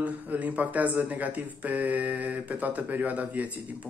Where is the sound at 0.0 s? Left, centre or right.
Right.